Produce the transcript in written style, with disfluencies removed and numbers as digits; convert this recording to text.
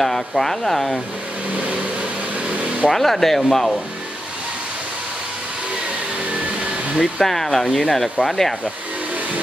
Quá là đều màu. Mita là như này là quá đẹp rồi.